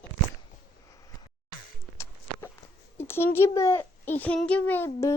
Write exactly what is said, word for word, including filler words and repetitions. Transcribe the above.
İkinci bö ikinci ve.